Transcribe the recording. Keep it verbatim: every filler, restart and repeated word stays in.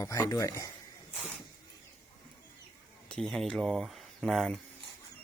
อภัยด้วย ที่ให้รอนาน